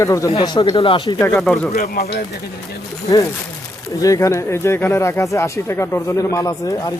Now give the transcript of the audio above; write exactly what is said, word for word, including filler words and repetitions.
Dozen. দর্শক, এটা হলো আশি টাকা ডর্জন। পুরো মালটা দেখে দিন। হ্যাঁ, এই যে এখানে এই যে এখানে রাখা আছে, আশি টাকা ডর্জনের মাল আছে। আর।